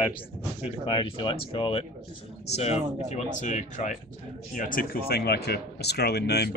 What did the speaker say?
Through the cloud, if you like to call it. So if you want to create, a typical thing like a scrolling name.